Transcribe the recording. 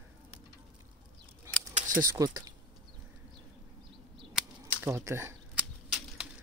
Se scot toate.